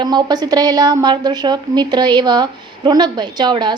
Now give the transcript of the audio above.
ઉપસ્થિત રહેલા માર્ગદર્શક મિત્ર એવા રોનકભાઈ ચાવડા.